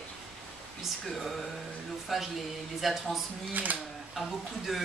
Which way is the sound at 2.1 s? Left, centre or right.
Centre.